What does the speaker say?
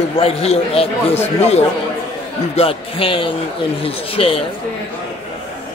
Right here at this meal, you've got Kang in his chair.